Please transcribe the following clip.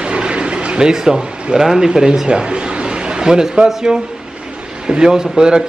Listo, gran diferencia. Buen espacio. Y vamos a poder aquí.